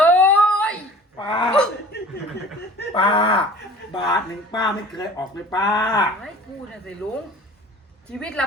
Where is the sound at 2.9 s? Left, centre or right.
Centre.